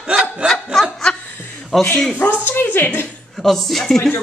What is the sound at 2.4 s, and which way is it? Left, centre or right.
Speech, left.